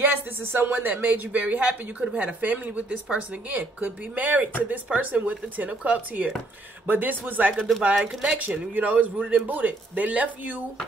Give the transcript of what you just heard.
Yes, this is someone that made you very happy. You could have had a family with this person again. Could be married to this person with the Ten of Cups here. But this was like a divine connection. You know, it's rooted and booted. They left you.